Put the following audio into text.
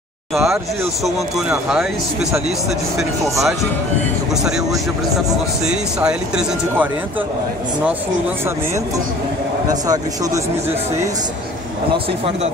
Tarde, eu sou o Antônio Arraes, especialista de feno e forragem. Eu gostaria hoje de apresentar para vocês a L340, nosso lançamento nessa AgriShow 2016, a nossa enfardadora.